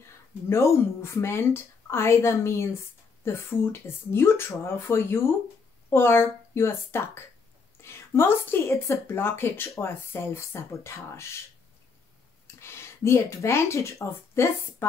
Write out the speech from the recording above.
No movement either means the food is neutral for you or you are stuck. Mostly it's a blockage or self-sabotage. The advantage of this